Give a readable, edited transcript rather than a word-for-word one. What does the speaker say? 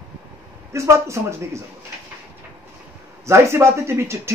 इस बात को समझने की जरूरत है। जाहिर सी बात है, जब ये चिट्ठी